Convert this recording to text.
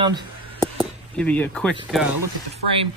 Give you a quick look at the frame.